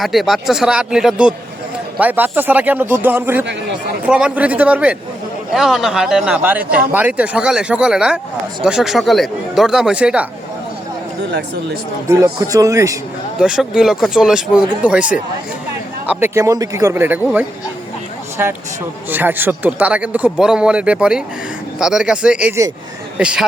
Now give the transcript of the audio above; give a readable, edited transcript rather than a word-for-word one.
হাটে বাচ্চা ছাড়া 8 লিটার দুধ। ভাই, বাচ্চা ছাড়া কি আপনি দুধ দহন করে প্রমাণ করে দিতে পারবেন? এখন হাটে না, বাড়িতে। বাড়িতে সকালে, সকালে না দর্শক, সকালে। দরদাম হয়েছে এটা? 2,40,000। 2,40,000। দর্শক, 2,40,000 পর্যন্ত কিন্তু হয়েছে। আপনি কেমন বিক্রি করবেন এটা গো ভাই? 60-70। 60-70। তারা কিন্তু খুব বড় মানের ব্যাপারী, তাদের কাছে এই যে।